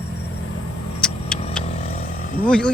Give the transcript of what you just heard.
Uy, uy.